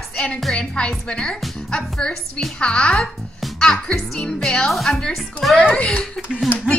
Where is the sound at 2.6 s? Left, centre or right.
Centre.